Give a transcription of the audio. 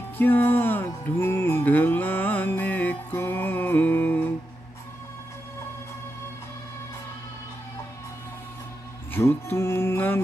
क्या ढूंढ लाने को, जो तुम न।